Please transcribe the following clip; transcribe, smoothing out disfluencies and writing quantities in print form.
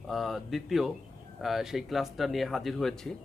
দ্বিতীয় সেই ক্লাসটা নিয়ে হাজির হয়েছি।